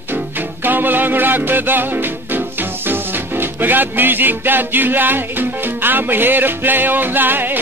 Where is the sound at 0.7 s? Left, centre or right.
Right.